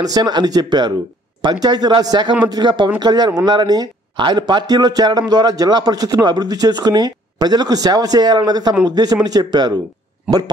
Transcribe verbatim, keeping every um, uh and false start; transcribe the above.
జనసేన అని చెప్పారు. పంచాయతీరాజ్ శాఖ మంత్రిగా పవన్ కళ్యాణ్ ఉన్నారని, ఆయన పార్టీలో చేరడం ద్వారా జిల్లా పరిషత్తును అభివృద్ధి చేసుకుని ప్రజలకు సేవ చేయాలన్నది తమ ఉద్దేశమని చెప్పారు. మరి.